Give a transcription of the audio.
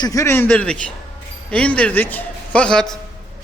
Şükür indirdik. İndirdik. Fakat